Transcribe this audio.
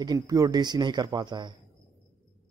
लेकिन pure DC नहीं कर पाता है।